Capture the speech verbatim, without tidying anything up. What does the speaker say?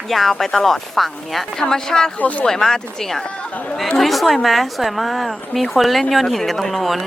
ยาวไปตลอดฝั่งเนี้ย ธรรมชาติเขาสวยมากจริงๆอะ่ะ เฮ้ยสวยไหมสวยมาก มีคนเล่นโยนหินกันตรงโน้น